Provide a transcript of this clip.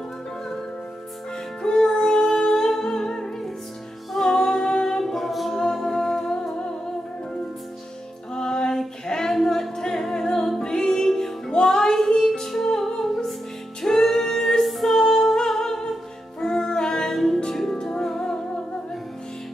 Christ abides. I cannot tell thee why he chose to suffer and to die.